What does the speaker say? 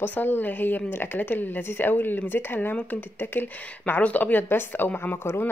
بصل. هي من الأكلات اللذيذة قوي، اللي ميزتها انها ممكن تتاكل مع رز أبيض بس، أو مع مكرونه.